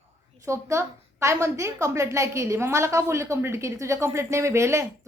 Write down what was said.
शोभतं काय म्हणते? कंप्लीट नाही केली. मग मला का बोलली कंप्लीट केली? तुझ्या कंप्लीट नाही मी भेले.